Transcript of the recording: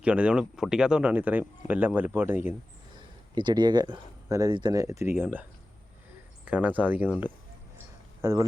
ഇത് നമ്മൾ പൊട്ടിക്കാത്തതുകൊണ്ടാണ് ഇത്രയും എല്ലാം വലുപ്പമായിട്ട് നിൽക്കുന്നത്. ഈ ചെടിയൊക്കെ നല്ല രീതിയിൽ തന്നെ എത്തിയിരിക്കുകയാണ്, കാണാൻ സാധിക്കുന്നുണ്ട്. അതുപോലെ.